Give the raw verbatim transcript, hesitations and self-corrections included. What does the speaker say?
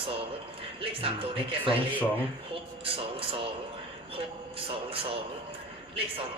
สองเลขสามตัวได้แก่หมายเลข หกสองสอง หกสองสองเลขสอง